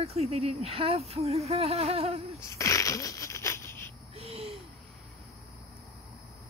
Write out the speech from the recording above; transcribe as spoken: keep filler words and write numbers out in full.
They didn't have photographs.